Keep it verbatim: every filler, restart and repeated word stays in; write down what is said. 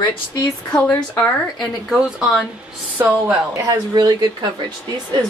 Rich these colors are, and it goes on so well. It has really good coverage. This is